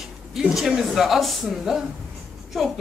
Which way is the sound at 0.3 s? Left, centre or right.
Centre.